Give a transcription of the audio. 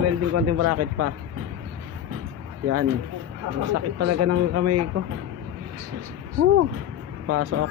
Welding konting bracket pa. Yan. Ang sakit talaga ng kamay ko. Woo! Paso ako.